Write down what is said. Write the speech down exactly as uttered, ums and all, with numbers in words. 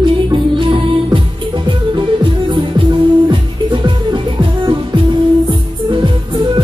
Make me laugh.